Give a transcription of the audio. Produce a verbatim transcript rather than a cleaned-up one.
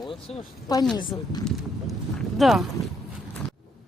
По низу. Да.